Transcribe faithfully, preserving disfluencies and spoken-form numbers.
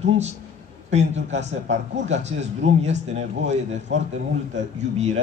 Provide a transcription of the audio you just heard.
Atunci, pentru ca să parcurg acest drum, este nevoie de foarte multă iubire.